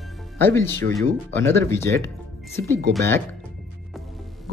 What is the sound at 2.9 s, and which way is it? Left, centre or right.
Speech, centre.